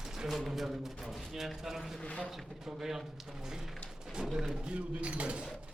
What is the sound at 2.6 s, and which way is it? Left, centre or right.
Speech, centre.